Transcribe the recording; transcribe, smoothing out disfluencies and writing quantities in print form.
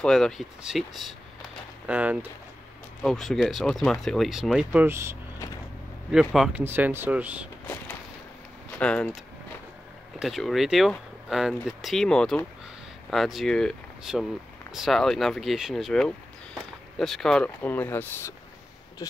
Leather heated seats, and also gets automatic lights and wipers, rear parking sensors and digital radio. And the T model adds you some satellite navigation as well. This car only has just